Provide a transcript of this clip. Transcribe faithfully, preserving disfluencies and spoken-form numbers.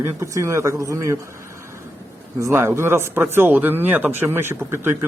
Він постійно, я так розумію, не знаю, один раз спрацьовував, один ні, там ще миші попід той.